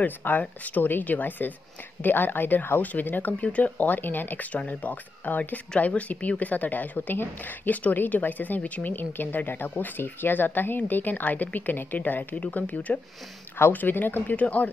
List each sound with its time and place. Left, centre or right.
0.0 s speech: left